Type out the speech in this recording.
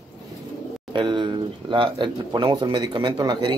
Ponemos el medicamento en la jeringa.